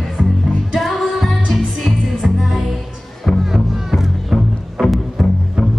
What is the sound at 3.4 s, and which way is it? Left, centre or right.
Music, centre.